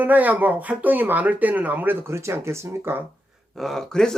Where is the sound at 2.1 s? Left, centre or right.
Right.